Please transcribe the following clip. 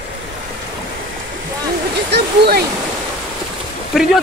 Я хочу с тобой. Придет.